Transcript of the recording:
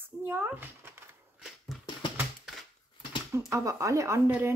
Jahr. Aber alle anderen.